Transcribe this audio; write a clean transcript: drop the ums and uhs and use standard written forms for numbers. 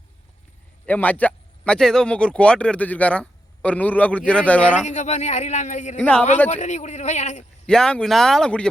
ஏ மச்சான், மச்சான் ஏதோ உமக்கு ஒரு குவார்டர் எடுத்து வச்சிருக்காராம். ஒரு 100 ரூபா கொடுத்தீரா தருவாராம். எங்கப்பா நீ அறிவில்லாம இன்னும் அவன் நீ குடிச்சிட்டு போய் எனக்கு. ஏன் நான்லாம் குடிக்க.